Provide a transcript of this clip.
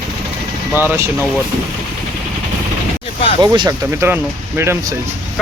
1290. बघू शकता मित्रांनो, मिडियम साईज.